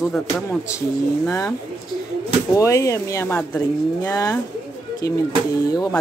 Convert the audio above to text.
Da Tramontina. Foi a minha madrinha que me deu, a